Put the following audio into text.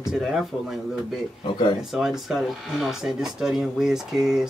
Into the Afro lane a little bit. Okay. And so I just started, you know what I'm saying, just studying WizKids,